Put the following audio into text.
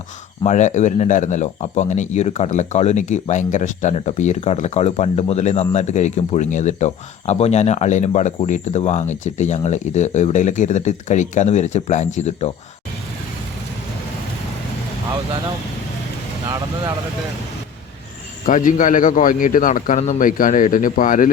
മഴ വരുന്നുണ്ടായിരുന്നല്ലോ. അപ്പോൾ അങ്ങനെ ഈ ഒരു കടലക്കാളും എനിക്ക് ഭയങ്കര ഇഷ്ടമാണ് കേട്ടോ. അപ്പോൾ ഈ ഒരു കടലക്കാളു പണ്ട് മുതലേ നന്നായിട്ട് കഴിക്കും പുഴുങ്ങിയത് കേട്ടോ. അപ്പോൾ ഞാൻ അളിയനും പാടെ കൂടിയിട്ട് ഇത് വാങ്ങിച്ചിട്ട് ഞങ്ങൾ ഇത് എവിടെയെങ്കിലൊക്കെ ഇരുന്നിട്ട് കഴിക്കാമെന്ന് വിചാരിച്ച് പ്ലാൻ ചെയ്തിട്ടോ. അവസാനം നടന്ന് നടന്നിട്ട് കജ്ജും കാലൊക്കെ കുഴങ്ങിയിട്ട് നടക്കാനൊന്നും വയ്ക്കാനായിട്ട് ഇനി ആരെങ്കിലും.